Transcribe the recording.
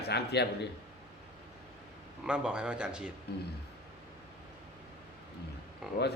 สามเที่ยพุ่นดิ มาบอกให้พระอาจารย์ฉีด อืม โอ้